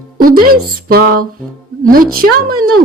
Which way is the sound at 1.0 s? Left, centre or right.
Right.